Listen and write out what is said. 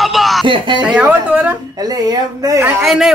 અહીં આવો તો. એટલે એમ નહીં. નહીં.